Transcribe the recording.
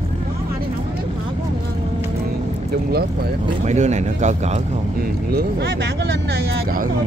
Chung lớp mà. Mấy đứa này nó cỡ cỡ không? Ừ, lứa. Mấy bạn có linh này cỡ không.